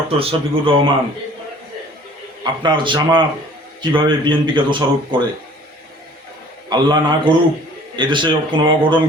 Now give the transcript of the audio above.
Doctor Shafiqur Rahman, আপনার জামাত কিভাবে বিএনপিকে দোষারোপ করে? আল্লাহ না করুক এদেশে কোনো অঘটন।